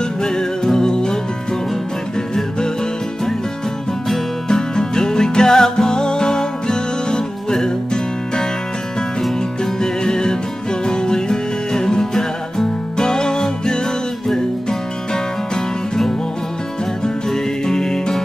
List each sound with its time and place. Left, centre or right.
0.2 s music: left
4.5 s music: left
9.8 s music: left
17.3 s music: centre